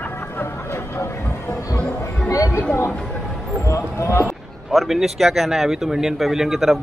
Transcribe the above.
और बिन्निश क्या कहना है, अभी तुम इंडियन पवेलियन की तरफ